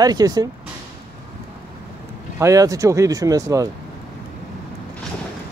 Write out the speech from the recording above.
Herkesin hayatı çok iyi düşünmesi lazım.